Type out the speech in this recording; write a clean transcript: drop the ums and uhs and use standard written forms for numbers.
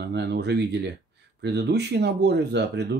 Наверное, уже видели предыдущие наборы за